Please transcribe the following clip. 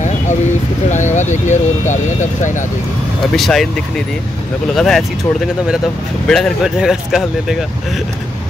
अभी इसको चढ़ाने के बाद एक लेयर और उतार देंगे, तब शाइन आ जाएगी। अभी शाइन दिख नहीं रही, मेरे को लगा था ऐसे ही छोड़ देंगे तो मेरा तो बेड़ा गर्क हो जाएगा इसका लेने का।